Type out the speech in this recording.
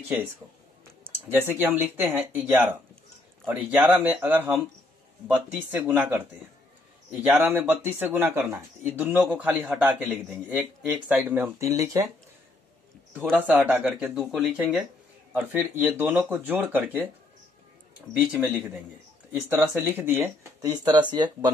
देखिए इसको, जैसे कि हम लिखते हैं 11, और 11 में अगर हम 32 से गुना करते हैं, 11 में 32 से गुना करना है, तो ये दोनों को खाली हटा के लिख देंगे। एक साइड में हम 3 लिखे, थोड़ा सा हटा करके 2 को लिखेंगे और फिर ये दोनों को जोड़ करके बीच में लिख देंगे। तो इस तरह से लिख दिए तो इस तरह से एक बन।